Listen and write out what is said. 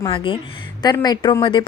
मागे. तर मेट्रोमध्ये.